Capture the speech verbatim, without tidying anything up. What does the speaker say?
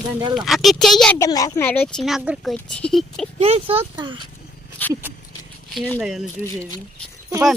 అక్క చెయ్యి అడ్డం వేస్తున్నాడు వచ్చి దగ్గరకు వచ్చి. నేను చూస్తా. ఏందయ్యా నువ్వు చూసేది?